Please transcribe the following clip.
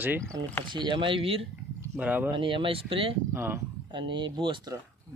અને પછી એમઆઈ વીર. બરાબર. અને એમઆઈ સ્પ્રે. અને ભૂઅસ્ત્ર.